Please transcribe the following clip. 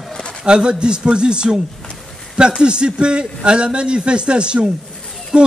À votre disposition. Participez à la manifestation.